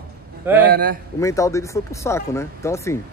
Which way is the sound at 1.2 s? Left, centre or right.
Centre.